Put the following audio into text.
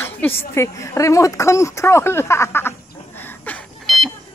Este, remote control.